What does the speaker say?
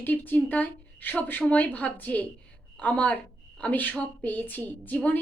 চিন্তায় সব সময় ভাবছে আমি সব পেয়েছি জীবনে।